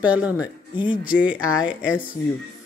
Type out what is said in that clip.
Spell no Ejisu.